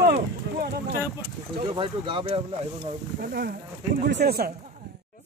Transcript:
সূৰ্য ভাইটো গা বেয়া বোলে, আহিব নোৱাৰে বুলি। ফোন কৰিছে ছাৰ।